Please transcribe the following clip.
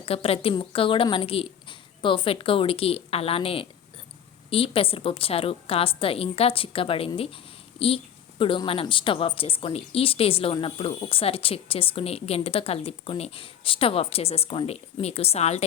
ప్రతి ముక్క కూడా మనకి పర్ఫెక్ట్గా ఉడికి అలానే ఈ పెసరపప్పు చారు కాస్త ఇంకా చిక్కబడింది. ఇప్పుడు మనం స్టవ్ ఆఫ్ చేసుకోండి. ఈ స్టేజ్లో ఉన్నప్పుడు ఒకసారి చెక్ చేసుకుని గంటతో కలిదిప్పుకుని స్టవ్ ఆఫ్ చేసేసుకోండి. మీకు సాల్ట్.